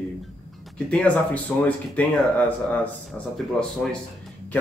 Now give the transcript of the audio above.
Que tem as aflições, que tem as atribulações, que